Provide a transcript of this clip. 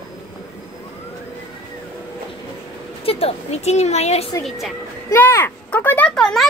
ちょっと道に迷いすぎちゃう。ねえ、ここどこ？